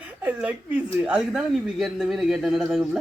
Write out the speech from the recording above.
Leg piece அதுக்கு தானே நீ இப்படி கேட்ட, இந்த மீனை கேட்ட. என்னடா தகப்பல?